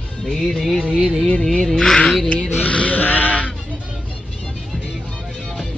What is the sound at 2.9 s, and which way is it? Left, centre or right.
Honk, left.